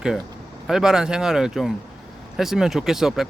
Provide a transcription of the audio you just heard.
이렇게 활발한 생활을 좀 했으면 좋겠어.